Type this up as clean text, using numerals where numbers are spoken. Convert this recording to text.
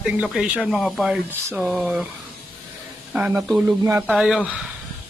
Ating location, mga pards. So, natulog nga tayo.